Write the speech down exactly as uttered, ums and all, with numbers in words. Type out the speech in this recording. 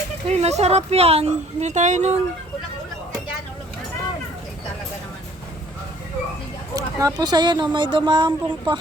Uy, masarap yan. Bili tayo nun. Ulang-ulang ka dyan. Ulang-ulang. Ay, talaga naman. Tapos ayan oh, may dumaan pong pa.